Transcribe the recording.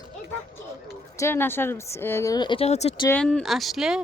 Train আসার, এটা হচ্ছে ট্রেন আসলে।